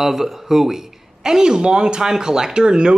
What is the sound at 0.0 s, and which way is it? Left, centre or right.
Speech, centre.